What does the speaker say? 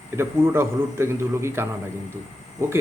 এটা পুরোটা হলুদটা কিন্তু হলো কি কানাডা কিন্তু, ওকে।